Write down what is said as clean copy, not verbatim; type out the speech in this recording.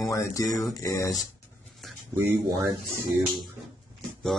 We want to do is we want to go.